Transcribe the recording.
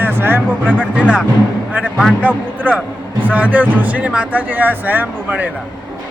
સ્વયંભૂ પ્રગટ થયેલા અને પાંડવ પુત્ર સહદેવ જોશીની માતાજી આ સ્વયંભૂ મળેલા.